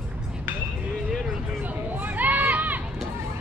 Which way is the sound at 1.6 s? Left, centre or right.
Right.